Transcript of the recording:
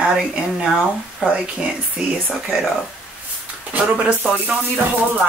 Adding in now. Probably can't see. It's okay though. A little bit of salt. You don't need a whole lot.